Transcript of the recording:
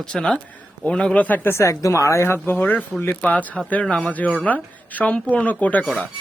হচ্ছে না। ওড়নাগুলো থাকতেছে একদম 2.5 হাত বহরের, ফুললি 5 হাতের নামাজি ওড়না, সম্পূর্ণ কোটা করা।